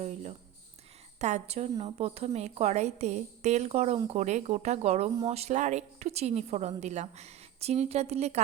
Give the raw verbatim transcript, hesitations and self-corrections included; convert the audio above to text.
রইল। তার জন্য প্রথমে কড়াইতে তেল গরম করে গোটা গরম মশলা আর একটু চিনি ফোড়ন দিলাম। চিনিটা দিলে।